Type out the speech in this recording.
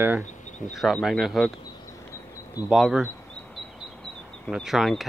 There, the trout magnet hook, the bobber. I'm gonna try and